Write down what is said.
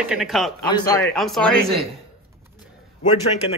In the cup. I'm sorry. I'm sorry. What is it? We're drinking the